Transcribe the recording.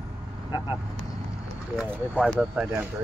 Yeah, it flies upside down.